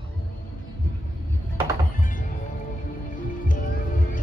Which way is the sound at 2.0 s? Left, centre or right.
Left.